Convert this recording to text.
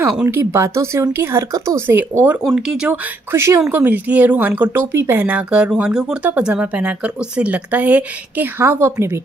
उनकी बातों से, उनकी हरकतों से और उनकी जो खुशी उनको मिलती है रूहान को टोपी पहनाकर, रूहान को कुर्ता पजामा पहनाकर, उससे लगता है कि हाँ वो अपने बेटे।